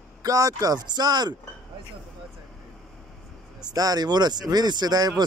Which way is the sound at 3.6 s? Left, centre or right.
Right.